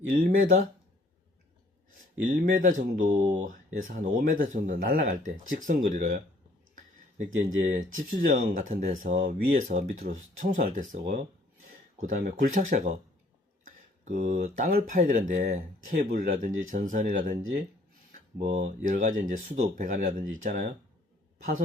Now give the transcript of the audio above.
1m? 1m 정도에서 한 5m 정도 날아갈 때 직선거리로요. 이렇게 이제 집수정 같은 데서 위에서 밑으로 청소할 때 쓰고요. 그 다음에 굴착 작업. 그 땅을 파야 되는데 케이블이라든지 전선이라든지 뭐 여러 가지 이제 수도 배관이라든지 있잖아요. 파손.